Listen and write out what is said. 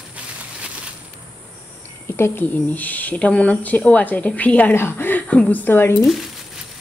এটা কি জিনিস? এটা মনে হচ্ছে, ও আচ্ছা, এটা পেয়ারা, বুঝতে পারিনি।